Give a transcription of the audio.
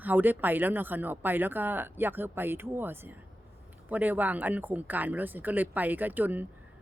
เฮาได้ไปแล้วเนาะค่ะเนาะไปแล้วก็อยากให้ไปทั่วเสีย พอได้วางอันโครงการมาแล้วเสียก็เลยไปก็จน